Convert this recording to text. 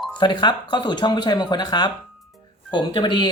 สวัสดีครับ เข้าสู่ช่องวิชัยมงคลนะครับ ผมจะมาดี